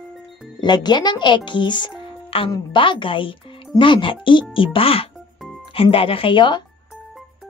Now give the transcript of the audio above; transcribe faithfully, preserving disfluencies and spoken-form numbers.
Lagyan ng X ang bagay na naiiba. Handa na kayo?